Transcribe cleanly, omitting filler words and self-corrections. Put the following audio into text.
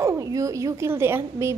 You kill the ant, baby.